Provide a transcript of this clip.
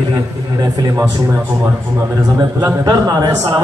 लिए महफिल मासूम उमर इमाम रज़ा में बुलंदर नारे सलाम।